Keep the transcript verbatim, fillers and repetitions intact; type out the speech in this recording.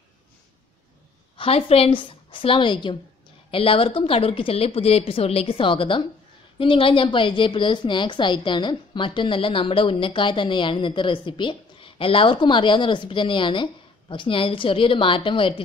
Hi friends, അസ്സലാമു അലൈക്കും. എല്ലാവർക്കും കടൂർ കിച്ചണിലെ പുതിയ എപ്പിസോഡിലേക്ക് സ്വാഗതം. ഇനി നിങ്ങളെ ഞാൻ പരിചയപ്പെടുന്നത് സ്നാക്സ് ആയിട്ടാണ്, മറ്റൊന്നല്ല നമ്മുടെ ഉന്നക്കായ തന്നെയാണ് ഇന്നത്തെ റെസിപ്പി. എല്ലാവർക്കും അറിയാവുന്ന റെസിപ്പി തന്നെയാണ്, പക്ഷെ ഞാനിത് ചെറിയൊരു മാറ്റം വരുത്തി.